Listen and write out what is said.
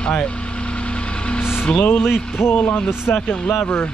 All right, slowly pull on the second lever.